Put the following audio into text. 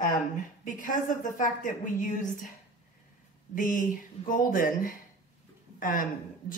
Because of the fact that we used the golden gel.